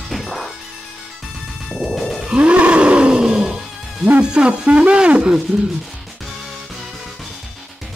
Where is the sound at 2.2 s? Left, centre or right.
Centre.